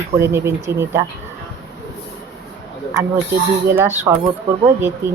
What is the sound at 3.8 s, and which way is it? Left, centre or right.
Speech, centre.